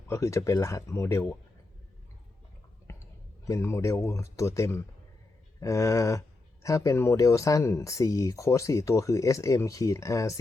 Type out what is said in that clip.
ก็คือจะเป็นรหัสโมเดล เป็นโมเดลตัวเต็ม ถ้าเป็นโมเดลสั้น 4 โค้ด 4 ตัวคือ SM-R